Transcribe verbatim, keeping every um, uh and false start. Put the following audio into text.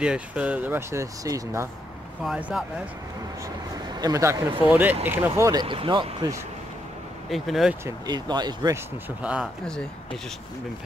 Videos for the rest of this season now. Why is that, Bez? If my dad can afford it, he can afford it. If not, because he's been hurting, he's like his wrist and stuff like that. Has he? He's just been.